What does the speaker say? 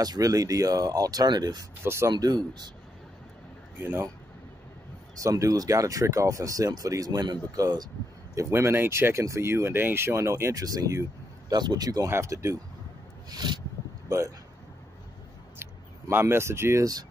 That's really the alternative for some dudes, you know. Some dudes got to trick off and simp for these women, because if women ain't checking for you and they ain't showing no interest in you, that's what you're going to have to do. But my message is,